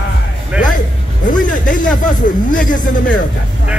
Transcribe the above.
Right? And they left us with niggas in America.